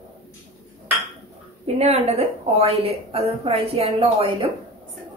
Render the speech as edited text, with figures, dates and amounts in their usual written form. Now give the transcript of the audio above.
പിന്നെ വേണ്ടത് ഓയില്, അത് ഫ്രൈ ചെയ്യാനുള്ള ഓയിലും.